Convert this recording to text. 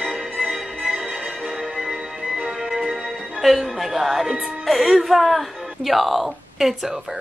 Oh my god, it's over. Y'all, it's over.